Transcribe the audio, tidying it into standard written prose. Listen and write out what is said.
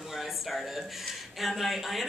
Where I started. And I